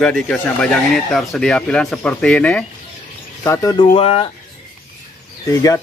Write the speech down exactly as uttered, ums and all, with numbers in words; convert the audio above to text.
Di kiosnya Bajang ini tersedia pilihan seperti ini. Satu, dua, tiga.